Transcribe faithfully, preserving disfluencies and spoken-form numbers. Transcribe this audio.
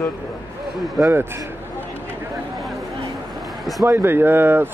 Evet. İsmail Bey, e,